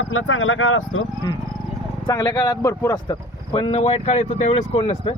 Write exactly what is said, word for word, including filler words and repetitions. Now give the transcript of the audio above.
आपला चांगला काळ असतो, चांगल्या काळात भरपूर असतात, पण वाईट काळ येतो त्यावेळेस कोण नसतं.